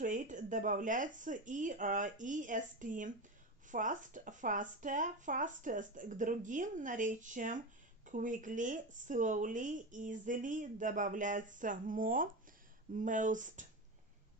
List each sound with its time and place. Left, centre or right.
0.0 s speech: right